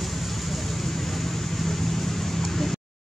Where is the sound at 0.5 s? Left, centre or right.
Centre.